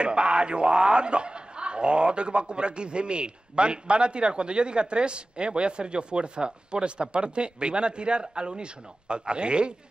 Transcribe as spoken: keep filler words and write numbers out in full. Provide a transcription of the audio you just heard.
El payo, anda. Oh, que va a cobrar quince mil. Van, van a tirar, cuando yo diga tres, eh, voy a hacer yo fuerza por esta parte y van a tirar al unísono. ¿A, a ¿eh? qué?